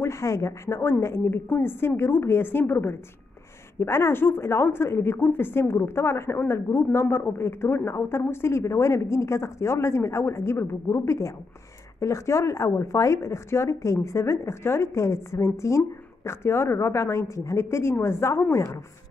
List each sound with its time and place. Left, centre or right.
0.0 s speech: left